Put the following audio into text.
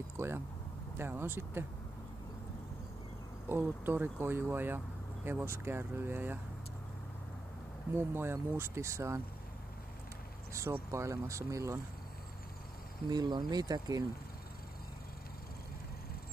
Ja täällä on sitten ollut torikojua ja hevoskärryjä ja mummoja mustissaan soppailemassa milloin mitäkin.